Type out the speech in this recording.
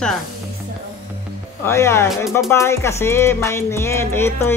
O yan, ay babae kasi, my name. Ito.